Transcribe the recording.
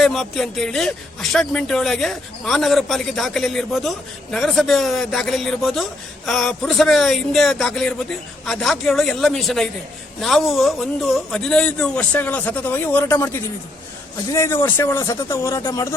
ಮಾಪ್ತಿ ಅಂತೇಳಿ ಅಸೆಟ್ಮೆಂಟ್ ಒಳಗೆ ಮಹಾನಗರ ಪಾಲಿಕೆ ದಾಖಲೆಯಲ್ಲಿ ಇರ್ಬೋದು, ನಗರಸಭೆ ದಾಖಲೆಯಲ್ಲಿ ಇರ್ಬೋದು, ಪುರಸಭೆ ಹಿಂದೆ ದಾಖಲೆ ಇರ್ಬೋದು, ಆ ದಾಖಲೆಯೊಳಗೆ ಎಲ್ಲ ಮೆನ್ಷನ್ ಆಗಿದೆ. ನಾವು ಒಂದು 15 ವರ್ಷಗಳ ಸತತವಾಗಿ ಹೋರಾಟ ಮಾಡ್ತಿದ್ದೀವಿ. ಇದು 15 ವರ್ಷಗಳ ಸತತ ಹೋರಾಟ ಮಾಡಿದ್ರು.